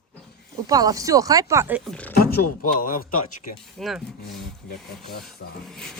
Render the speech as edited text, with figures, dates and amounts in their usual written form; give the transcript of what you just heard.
Упала, все, хай па. Та чого впала в тачки? На. Яка краса.